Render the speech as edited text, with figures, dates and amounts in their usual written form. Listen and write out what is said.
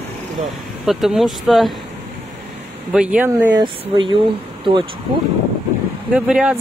Да. Потому что военные свою точку, говорят,